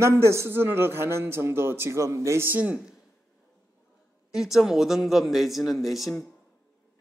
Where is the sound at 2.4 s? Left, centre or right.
Right.